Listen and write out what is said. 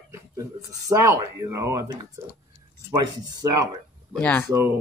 It's a salad, you know. I think it's a spicy salad. But Yeah. So.